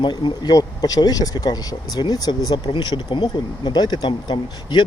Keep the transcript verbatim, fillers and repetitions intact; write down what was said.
М- Я от по-чоловічески кажу, що зверніться за правничу допомогою, надайте там, там є.